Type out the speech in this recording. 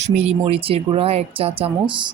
কাশ্মীরি মরিচের গুঁড়া 1 চা চামচ।